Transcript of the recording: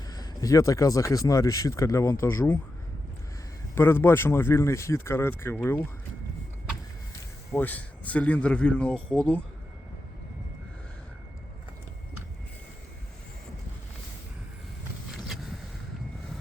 Є така захисна решітка для вантажу. Передбачено вільний хід каретки вил. Ось циліндр вільного ходу.